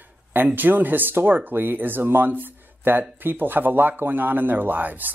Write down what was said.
And June historically is a month that people have a lot going on in their lives.